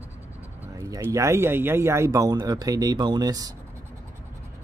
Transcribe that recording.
Ay, ay, ay, ay, ay, ay, payday bonus.